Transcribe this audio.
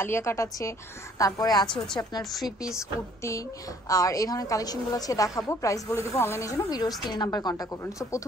আলিয়া কাট আছে, তারপরে আছে হচ্ছে আপনার থ্রি পিস কুর্তি, আর এই ধরনের কালেকশনগুলো আজকে দেখাবো, প্রাইস বলে দিব। অনলাইনের জন্য ভিডিওর স্ক্রিনের নাম্বার কন্ট্যাক্ট করবেন। সো প্রথম।